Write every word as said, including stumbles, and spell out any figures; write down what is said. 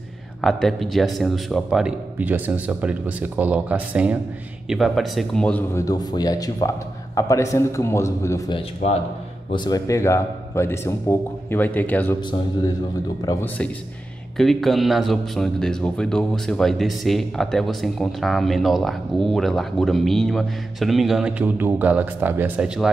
Até pedir a senha do seu aparelho. Pedir a senha do seu aparelho, você coloca a senha e vai aparecer que o modo desenvolvedor foi ativado. Aparecendo que o modo desenvolvedor foi ativado, você vai pegar, vai descer um pouco e vai ter aqui as opções do desenvolvedor para vocês. Clicando nas opções do desenvolvedor, você vai descer até você encontrar a menor largura, largura mínima. Se eu não me engano, aqui o do Galaxy Tab A sete Lite.